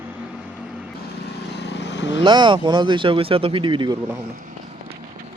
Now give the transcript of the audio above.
না, ফোনা যে হিসাব কইছে এত ফিডি ফিডি করবো না ফোনা।